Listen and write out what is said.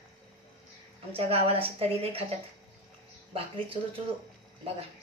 आमच्या गावाला अशी तरी लई खात्यात, भाकरी चुरू चुरू बघा.